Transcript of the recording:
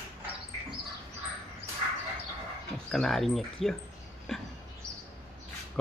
Um canarinho aqui, ó.